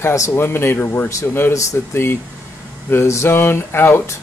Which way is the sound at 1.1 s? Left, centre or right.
Left.